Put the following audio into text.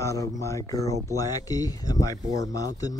Out of my girl Blackie and my Boar Mountain.